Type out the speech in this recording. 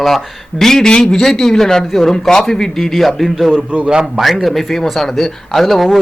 DD Vijay டிவியில் நடத்தி வரும் coffee with DD அப்படின்ற ஒரு ப்ரோக்ராம் பயங்கரமே ஃபேமஸ் ஆனது. அதில் ஒவ்வொரு